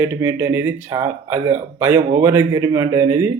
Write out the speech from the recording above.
Excitement అనేది అది భయం, ఓవర్ ఎక్సైట్మెంట్ అనేది.